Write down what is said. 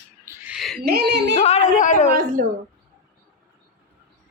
নে নে নে। ধরো, ধরো। বাজলো।